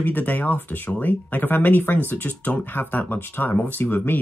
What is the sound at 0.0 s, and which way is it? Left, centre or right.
Speech, left.